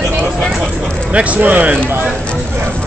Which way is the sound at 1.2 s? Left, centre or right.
Right.